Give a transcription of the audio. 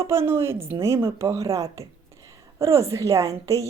Пропонують з ними пограти. Розгляньте.